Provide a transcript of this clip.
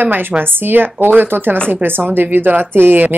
É mais macia, ou eu tô tendo essa impressão devido a ela ter